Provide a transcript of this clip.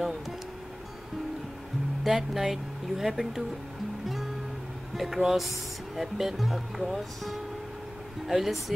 That night you happen across, I will just say.